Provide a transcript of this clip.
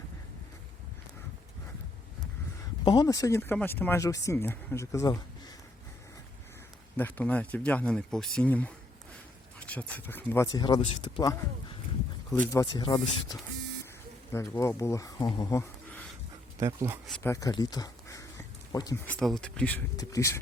Погода сьогодні така, бачите, майже осіння, я вже казав. Дехто навіть і вдягнений по осінньому. Хоча це так 20 градусів тепла. Колись 20 градусів, то для Львова було ого-го. Тепло, спека, літо. Потім стало тепліше і тепліше.